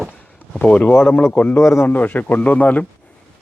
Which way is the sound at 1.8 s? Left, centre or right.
Left.